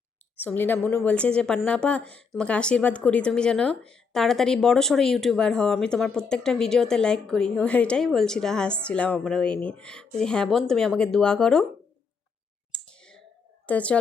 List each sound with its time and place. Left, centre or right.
0.3 s a woman's voice: centre
12.7 s clicking: centre
13.7 s speech: centre